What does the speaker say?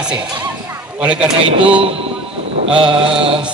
Oleh karena itu,